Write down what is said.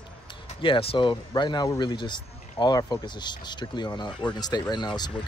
Yeah, so right now we're really just, all our focus is strictly on Oregon State right now. So we're